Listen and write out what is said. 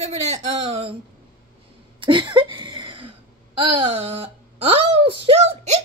Remember that, oh shoot, it